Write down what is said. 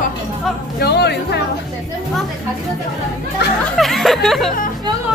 영어로 인사해봐.